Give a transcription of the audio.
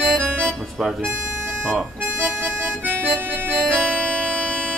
Municipality.